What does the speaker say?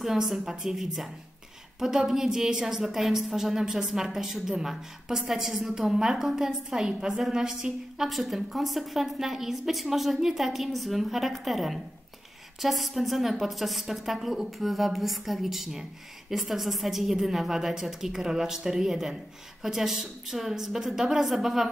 Sympatię widza. Podobnie dzieje się z lokajem stworzonym przez Marka Siudyma. Postać z nutą malkontentstwa i pazerności, a przy tym konsekwentna i z być może nie takim złym charakterem. Czas spędzony podczas spektaklu upływa błyskawicznie. Jest to w zasadzie jedyna wada Ciotki Karola 4.1. Chociaż czy zbyt dobra zabawa